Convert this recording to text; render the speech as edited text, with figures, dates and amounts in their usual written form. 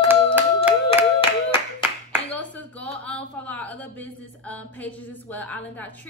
And go follow our other business pages as well. Island.Tree.